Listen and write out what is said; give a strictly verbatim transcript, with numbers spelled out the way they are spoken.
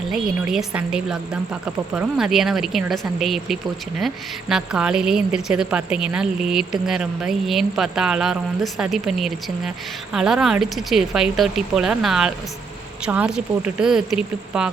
என்னுடைய Sunday vlog தான் பார்க்க போகிறோம். மதியானம் வரைக்கும் என்னோடய சண்டே எப்படி போச்சுன்னு. நான் காலையிலேயே எந்திரிச்சது பார்த்தீங்கன்னா லேட்டுங்க ரொம்ப. ஏன்னு பார்த்தா அலாரம் வந்து சதி பண்ணிருச்சுங்க. அலாரம் அடிச்சிச்சு ஃபைவ் தேர்ட்டி போல். நான் சார்ஜ் போட்டுட்டு திருப்பி பா.